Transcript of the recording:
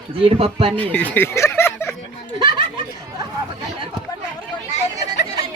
జీడిపప్పు అన్ని.